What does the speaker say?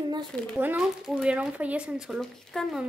Bueno, hubieron fallas en Zoológica, no.